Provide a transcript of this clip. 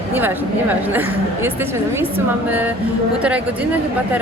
Nieważne, nieważne. Jesteśmy na miejscu, mamy półtorej godziny chyba teraz.